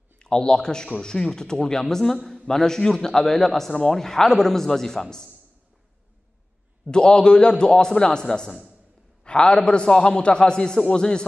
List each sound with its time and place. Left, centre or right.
0.2 s a man's voice: centre
6.9 s a man's voice: centre